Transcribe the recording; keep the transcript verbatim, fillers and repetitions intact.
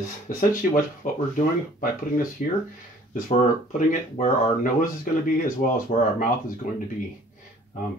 Essentially what, what we're doing by putting this here is we're putting it where our nose is gonna be as well as where our mouth is going to be. Um,